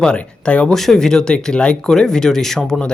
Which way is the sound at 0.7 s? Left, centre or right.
Centre.